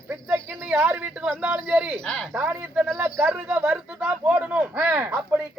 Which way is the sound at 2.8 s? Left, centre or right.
Right.